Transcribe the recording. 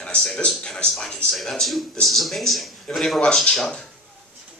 Can I say this? I can say that too. This is amazing. Anybody ever watch Chuck?